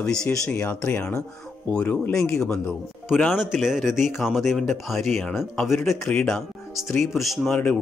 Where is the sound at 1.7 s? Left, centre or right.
Centre.